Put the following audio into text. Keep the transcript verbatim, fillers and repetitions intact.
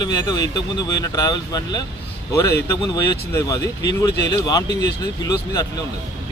మీద అయితే ఇంతకుముందు పోయిన ట్రావెల్స్ బండిలో ఎవరో ఇంతకుముందు పోయి వచ్చింది అది క్లీన్ కూడా చేయలేదు. వామిటింగ్ చేసినది పిల్లోస్ మీద అట్లనే ఉన్నది.